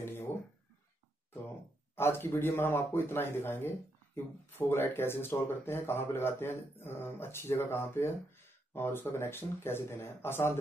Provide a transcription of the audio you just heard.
देनी है वो। तो आज की वीडियो में हम आपको इतना ही दिखाएंगे कि फॉग लाइट कैसे इंस्टॉल करते हैं, कहाँ पे लगाते हैं, अच्छी जगह कहाँ पे है और उसका कनेक्शन कैसे देना है। आसान।